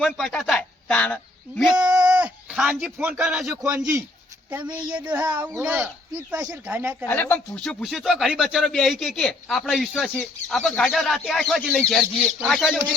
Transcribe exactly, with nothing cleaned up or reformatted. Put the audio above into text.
પટાતાય તાણ. મેં ખાનજી ફોન કરના છે, ખોનજી. તમે એ ડોહા આવું ના પીઠ પાછળ ઘા ના કરો. અરે પણ પૂછ્યું પૂછ્યું તો ઘણી બચારો બે કે કે આપણા વિશ્વાસ છે. આપણે ગાડા રાતે આઠ વાગે લઈ ઘેર જઈએ, આઠ વાગે.